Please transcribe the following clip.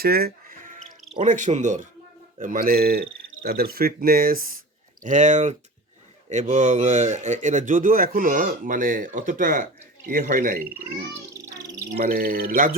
অনেক সুন্দর, মানে তাদের ফিটনেস, হেলথ এবং এরা যদিও এখনো মানে অতটা ইয়ে হয় নাই, মানে লাজুক।